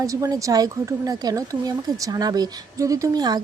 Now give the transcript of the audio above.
জীবনে যাই ঘটুক না কেন তুমি আমাকে জানাবে। যদি তুমি আগে।